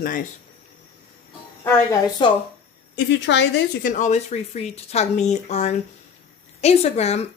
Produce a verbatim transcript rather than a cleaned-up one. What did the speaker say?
Nice. All right, guys, so if you try this, you can always feel free to tag me on Instagram.